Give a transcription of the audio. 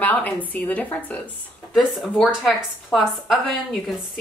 Out and see the differences. This VortexPlus oven, you can see